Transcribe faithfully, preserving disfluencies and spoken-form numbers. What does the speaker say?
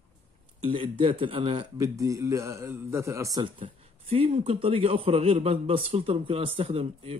ال data اللي أنا بدي، ال data اللي ارسلتها. في ممكن طريقه أخرى غير band pass filter، ممكن استخدم.